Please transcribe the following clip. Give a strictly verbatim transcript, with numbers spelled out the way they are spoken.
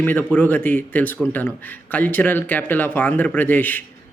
మీద పురోగతి తెలుసుకుంటాను. Cultural capital of Andhra Pradesh.